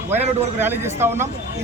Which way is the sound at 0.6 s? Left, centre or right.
Centre.